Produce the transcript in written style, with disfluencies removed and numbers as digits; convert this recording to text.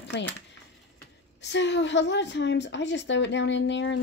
Plant. So a lot of times I just throw it down in there and